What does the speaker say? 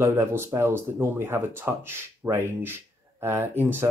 Low-level spells that normally have a touch range into